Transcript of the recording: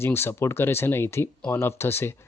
Support કરે છે અને અહીંથી ઓન ઓફ થશે.